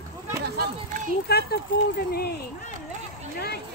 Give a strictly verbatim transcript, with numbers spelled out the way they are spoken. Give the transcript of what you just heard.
Who got the golden hay?